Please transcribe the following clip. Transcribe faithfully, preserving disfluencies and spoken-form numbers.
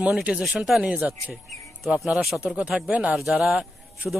মনিটাইজেশনটা নিয়ে যাচ্ছে। তো আপনারা সতর্ক থাকবেন। আর যারা শুধু